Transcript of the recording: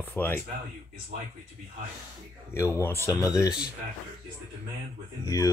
Fight. Its value is likely to be higher. You'll want some of this. Factor is the demand within You.